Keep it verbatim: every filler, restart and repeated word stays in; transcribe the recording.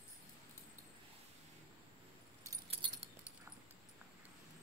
(no speech)